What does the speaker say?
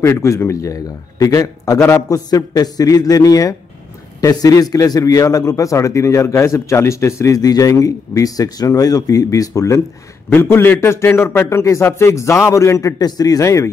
Paid quiz भी मिल जाएगा, ठीक है। अगर आपको सिर्फ टेस्ट सीरीज लेनी है, टेस्ट सीरीज के लिए सिर्फ ये वाला ग्रुप है, 3500 का है, सिर्फ 40 टेस्ट सीरीज दी जाएंगी, 20 सेक्शन वाइज और 20 फुल लेंथ। बिल्कुल लेटेस्ट ट्रेंड और पैटर्न के हिसाब से exam oriented test series है ये।